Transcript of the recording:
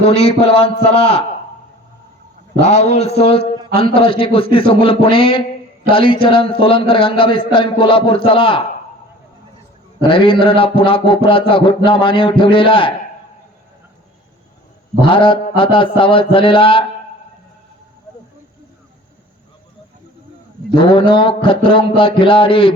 दोन्ही पलवान चला. राहुल सोळ आंतरराष्ट्रीय कुस्ती संकुल पुणे, कालीचरण सोलंकर गंगावेस कोल्हापूर चला. रवींद्रना पुन्हा कोपराचा घुटना मानेवर ठेवलेला आहे. भारत आता सावध झालेला. दोनों खतरों का खिलाड़ी.